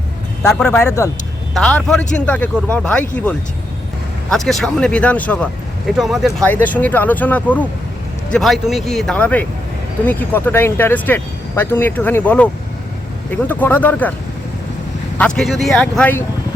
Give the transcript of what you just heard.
তারপরে বাইরের দল। তারপরে চিন্তাকে করবো। আমার ভাই কি বলছে, আজকে সামনে বিধানসভা, একটু আমাদের ভাইদের সঙ্গে একটু আলোচনা করুক যে ভাই তুমি কি দাঁড়াবে, তুমি কি কতটা ইন্টারেস্টেড, ভাই তুমি একটুখানি বলো, এগুলো তো করা দরকার। আজকে যদি এক ভাই